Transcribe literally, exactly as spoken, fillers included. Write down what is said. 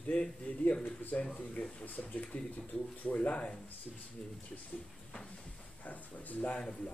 The, the idea of representing a subjectivity to, through a line seems to me interesting. Pathways. The line of life.